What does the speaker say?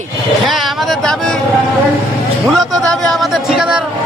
হ্যাঁ, আমাদের দাবি, মূলত দাবি আমাদের ঠিকাদার।